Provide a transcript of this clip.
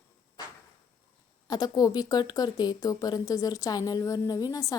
आता कोबी कट करते तोपर्यंत जर चॅनलवर नवीन असाल.